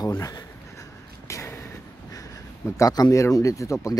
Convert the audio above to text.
Magkakameron ulit ito pag.